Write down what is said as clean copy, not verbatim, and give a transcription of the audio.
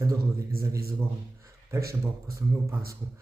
Договір із Різдвом. Вперше Бог постановив Пасху.